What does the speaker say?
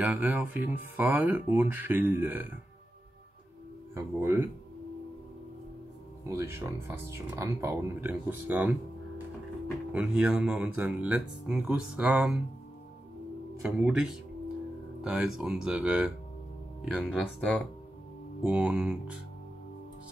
Auf jeden Fall und Schilde. Jawohl. Muss ich schon fast schon anbauen mit dem Gussrahmen. Und hier haben wir unseren letzten Gussrahmen, vermute ich. Da ist unsere Yndrasta und